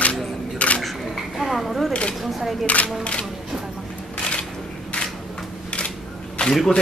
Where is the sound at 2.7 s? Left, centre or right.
Left.